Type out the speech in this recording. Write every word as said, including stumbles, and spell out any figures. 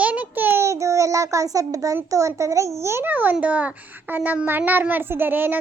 ಏನಕ್ಕೆ ಇದು ಎಲ್ಲ ಕಾನ್ಸೆಪ್ಟ್ ಬಂತು ಅಂತಂದರೆ, ಏನೋ ಒಂದು ಆ, ನಮ್ಮ ಅಣ್ಣಾರು ಮಾಡಿಸಿದ್ದಾರೆ. ನಮ್ಮ.